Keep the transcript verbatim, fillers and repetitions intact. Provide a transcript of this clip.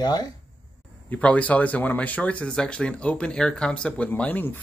I. You probably saw this in one of my shorts. This is actually an open air concept with mining.